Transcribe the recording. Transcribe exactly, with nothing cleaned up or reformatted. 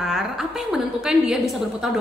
Apa yang menentukan dia bisa berputar?